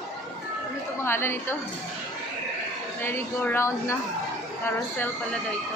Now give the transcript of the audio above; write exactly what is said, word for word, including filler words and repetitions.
Ano ito pangalan nito? Merry-go-round na. Carousel pala daw ito.